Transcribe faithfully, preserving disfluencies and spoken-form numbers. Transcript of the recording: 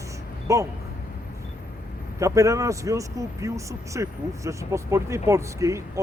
Bąk, kapelana Związku Piłsudczyków Rzeczypospolitej Polskiej.